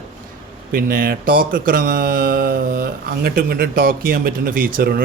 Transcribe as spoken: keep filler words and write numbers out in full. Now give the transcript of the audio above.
പിന്നെ ടോക്ക്, അങ്ങോട്ടും ഇങ്ങോട്ടും ടോക്ക് ചെയ്യാൻ പറ്റുന്ന ഫീച്ചറുണ്ട്.